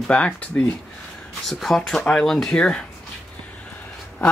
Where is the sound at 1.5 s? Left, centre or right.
Centre.